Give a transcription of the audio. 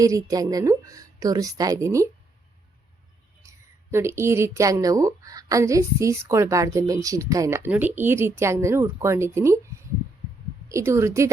ರೀತಿಯಾಗಿ ನಾನು ತೋರಿಸ್ತಾ ಇದ್ದೀನಿ. ನೋಡಿ, ಈ ರೀತಿಯಾಗಿ ನಾವು ಅಂದರೆ ಸೀಸ್ಕೊಳ್ಬಾರ್ದು ಮೆಣಸಿನ್ಕಾಯಿನ. ನೋಡಿ, ಈ ರೀತಿಯಾಗಿ ನಾನು ಹುರ್ಕೊಂಡಿದ್ದೀನಿ. ಇದು ಹುರಿದಿದ್ದ.